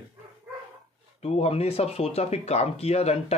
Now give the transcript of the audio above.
तो हमने सब सोचा, फिर काम किया। रन।